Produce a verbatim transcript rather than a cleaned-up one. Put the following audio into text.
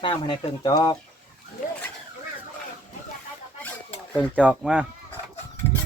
น้ำให้ในเครื่องจอก เครื่องจอกมา